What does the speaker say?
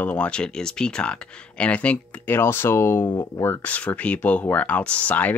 Able to watch it is Peacock. And I think it also works for people who are outside.